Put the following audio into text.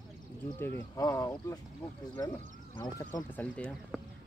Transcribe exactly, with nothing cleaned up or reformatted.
जूते के। हाँ हाँ, वो प्लस वो फिसला है ना। हाँ, उस चक्कर में फिसलते हैं।